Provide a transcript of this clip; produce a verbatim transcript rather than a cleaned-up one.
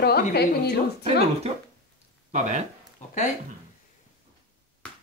Ok, quindi l'ultimo. Prendo l'ultimo. Va bene. Ok.